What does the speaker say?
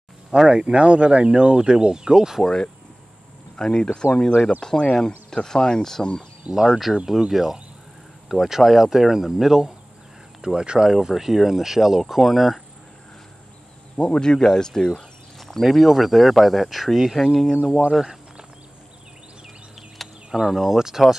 All right, now that I know they will go for it, I need to formulate a plan to find some larger bluegill. Do I try out there in the middle? Do I try over here in the shallow corner? What would you guys do? Maybe over there by that tree hanging in the water? I don't know. Let's toss